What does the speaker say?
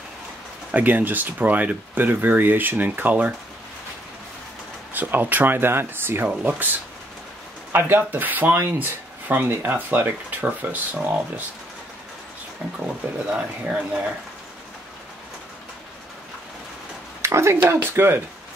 Again, just to provide a bit of variation in color. So I'll try that, see how it looks. I've got the fines from the Athletic Turface, so I'll just sprinkle a bit of that here and there. I think that's good.